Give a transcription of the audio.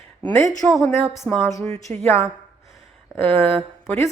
Нічого не обсмажуючи, я порізала.